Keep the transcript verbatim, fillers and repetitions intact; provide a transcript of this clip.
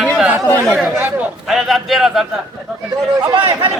আরে দেড় হাজার।